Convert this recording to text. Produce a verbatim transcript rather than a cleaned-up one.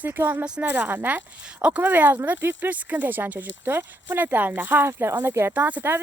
Zeki olmasına rağmen okuma ve yazmada büyük bir sıkıntı yaşayan çocuktur. Bu nedenle harfler ona göre dans eder.